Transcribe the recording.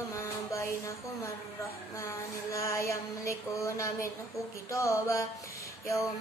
Ma bainahuma ar-rahmani la yamlikuna minhu khitaba.